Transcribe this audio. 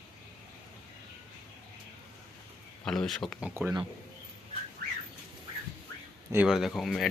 ভালোভাবে সকমক করে নাও। এবার দেখো।